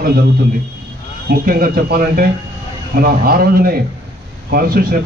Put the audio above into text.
జరుగుతుంది. ముఖ్యంగా చెప్పాలంటే మన ఆ రోజునే కాన్స్టిట్యూషన్.